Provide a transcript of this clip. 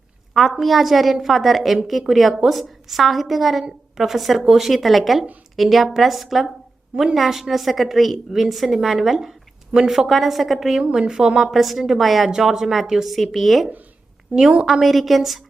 ആത്മീയാചാര്യൻ father MK Kuriakose, സാഹിത്യകാരൻ professor Koshy Thalakkal, India press club മുൻ national secretary Vincent Emmanuel, മുൻ ഫൊക്കാന സെക്രട്ടറിയും മുൻ ഫോമ പ്രസിഡന്റുമായ George Mathew CPA, new Americans.